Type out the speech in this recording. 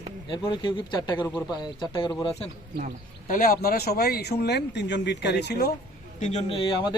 এরপরে কেউ কি 4 টাকার উপর, 4 টাকার উপর আছেন? না না। তাহলে আপনারা সবাই শুনলেন, তিনজন বিটকারী ছিল, তিনজন আমাদের।